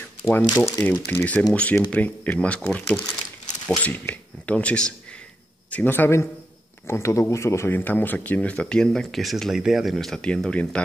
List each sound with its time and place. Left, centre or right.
0.2 s speech: left
0.6 s speech: left
1.5 s speech: centre
5.7 s speech: left
6.9 s speech: left
7.7 s speech: left
8.4 s speech: centre
8.8 s speech: centre
9.9 s speech: centre